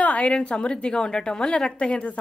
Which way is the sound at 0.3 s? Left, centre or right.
Left.